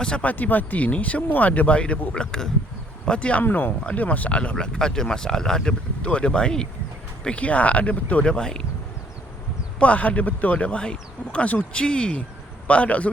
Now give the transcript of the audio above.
Pasal parti-parti ni semua ada baik ada buruk belaka. Parti UMNO ada masalah belaka, ada masalah, ada betul, ada baik. PKR ada betul, ada baik. PAS ada betul, ada baik. Bukan suci. PAS tak suci.